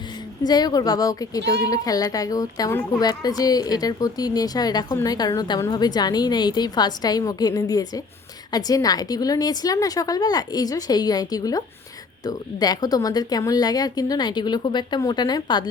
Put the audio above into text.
যাই হোক, ওর বাবা ওকে কেটেও দিল খেলনাটা। আগে ও তেমন খুব একটা যে এটার প্রতি নেশা এরকম নয়, কারণ ও তেমনভাবে জানেই না, এটাই first time okay এনে দিয়েছে। আর যে নাইটিগুলো নিয়েছিলাম না সকালবেলা, এই যে সেই নাইটিগুলো, তো দেখো তোমাদের কেমন লাগে। আর কিন্তু নাইটিগুলো খুব একটা মোটা নয়, পাতলা।